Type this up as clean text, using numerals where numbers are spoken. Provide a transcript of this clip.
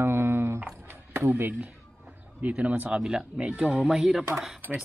Ng tubig dito naman sa kabila. Medyo mahirap pa. Pwesto.